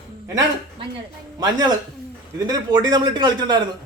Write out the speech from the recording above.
എന്നാണ് മഞ്ഞള്. ഇതിന്റെ ഒരു പൊടി നമ്മളിട്ട് കളിച്ചിട്ടുണ്ടായിരുന്നു.